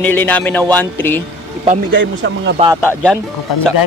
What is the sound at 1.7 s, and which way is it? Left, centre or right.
Speech, right.